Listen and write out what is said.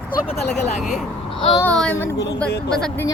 Siya ba talaga lagi? Oo, basag din.